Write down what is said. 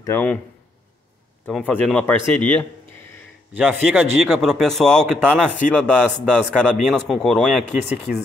Então, estamos fazendo uma parceria. Já fica a dica para o pessoal que está na fila das carabinas com coronha aqui, se